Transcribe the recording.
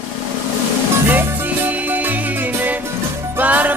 Έτσι είναι.